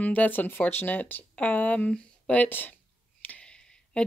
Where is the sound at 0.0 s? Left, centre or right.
Left.